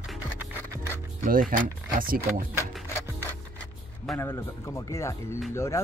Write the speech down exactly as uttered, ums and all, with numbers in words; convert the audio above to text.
Lo dejan así como está. Van a ver lo, cómo queda el dorado.